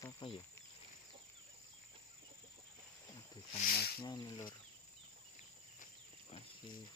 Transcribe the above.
Apa ya? Ada sunlight-nya ini lur. Kasih.